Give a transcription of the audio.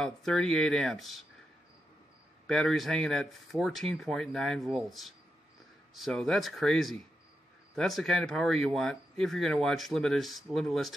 38 amps. Battery's hanging at 14.9 volts. So that's crazy. That's the kind of power you want if you're going to watch limitless.